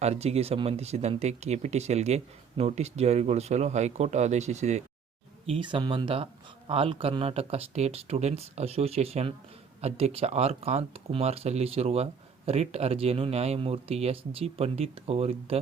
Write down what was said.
ಅರ್ಜಿಗೆ ಸಂಬಂಧಿಸಿದಂತೆ ಕೆಪಿಟಿಸಿಎಲ್ಗೆ ನೋಟಿಸ್ ಜಾರಿಗೊಳಿಸಲು ಹೈಕೋರ್ಟ್ ಆದೇಶಿಸಿದೆ. ಈ ಸಂಬಂಧ All Karnataka State Students Association ಅಧ್ಯಕ್ಷ ಆರ್. ಕಾಂತ್ ಕುಮಾರ್ ಸಲ್ಲಿಸಿರುವ ರಿಟ್ ಅರ್ಜಿಯನ್ನು ನ್ಯಾಯಮೂರ್ತಿ ಎಸ್. ಜಿ. ಪಂಡಿತ್ ಅವರಿದ್ದ.